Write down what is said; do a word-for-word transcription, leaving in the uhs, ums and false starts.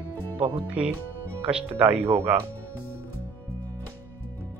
बहुत ही कष्टदायी होगा।